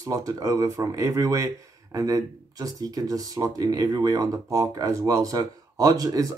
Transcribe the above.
Slotted over from everywhere, and then just he can just slot in everywhere on the park as well. So Hodge is